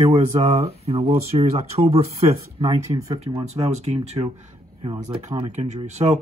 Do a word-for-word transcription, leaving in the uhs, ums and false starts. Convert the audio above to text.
It was, uh, you know, World Series, October fifth, nineteen fifty-one. So that was game two, you know, his iconic injury. So.